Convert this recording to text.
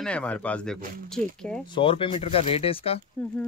है हमारे पास देखो। ठीक है। 100 रुपए मीटर का रेट है इसका।